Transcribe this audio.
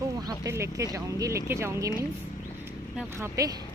वहाँ पे लेके जाऊँगी मीन्स मैं वहाँ पे।